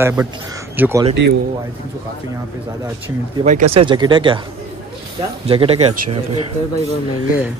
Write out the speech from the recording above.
है, बट जो क्वालिटी है वो I think so काफ़ी यहाँ पे ज़्यादा अच्छी मिलती है। भाई कैसे है जैकेट है क्या? क्या? जैकेट है क्या अच्छे यहाँ पे? जैकेट तो भाई बहुत महंगे हैं।